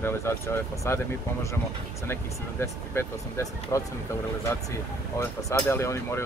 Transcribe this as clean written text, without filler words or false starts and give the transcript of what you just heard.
Realizaciji ove fasade. Mi pomažemo sa nekih 75-80% u realizaciji ove fasade, ali oni moraju